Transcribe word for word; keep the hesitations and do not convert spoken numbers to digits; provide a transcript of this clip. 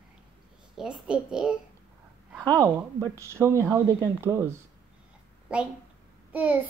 Yes, they do. How? But show me how they can close. Like this.